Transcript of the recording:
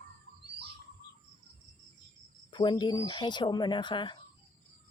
พรวนดินให้ชมนะคะ